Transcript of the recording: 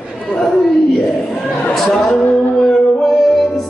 Yeah. Time will wear away.